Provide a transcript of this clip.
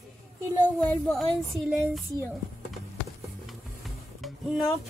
Y lo vuelvo en silencio. No.